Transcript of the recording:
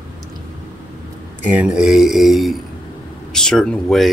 In a certain way.